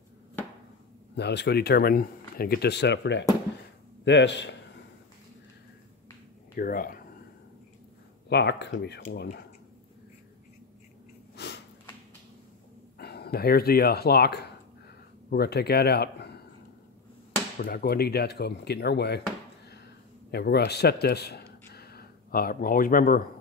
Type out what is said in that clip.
Now let's go determine and get this set up for that. This, your lock, let me hold on. Now here's the lock. We're going to take that out. We're not going to need that. It's going to get in our way. And we're going to set this. Always remember,